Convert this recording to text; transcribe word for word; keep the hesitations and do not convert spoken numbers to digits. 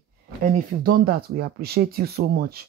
And if you've done that, we appreciate you so much.